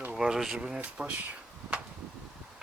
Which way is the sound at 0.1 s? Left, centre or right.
Centre.